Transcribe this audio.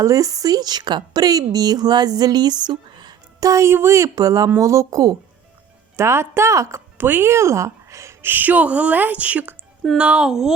Лисичка прибігла з лісу та й випила молоко. Та так пила, що глечик на